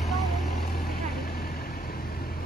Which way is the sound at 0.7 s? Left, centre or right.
Left.